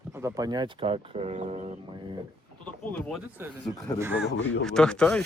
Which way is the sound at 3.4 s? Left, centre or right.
Centre.